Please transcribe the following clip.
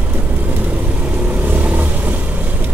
(no speech)